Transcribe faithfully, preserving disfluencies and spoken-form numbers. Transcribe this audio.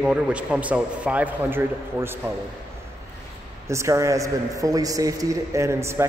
Motor, which pumps out five hundred horsepower. This car has been fully safetied and inspected.